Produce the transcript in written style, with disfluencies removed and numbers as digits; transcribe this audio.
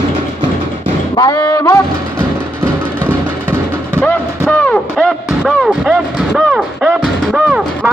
बाएं मुड़। 1 2 1 2 1 2 1 2।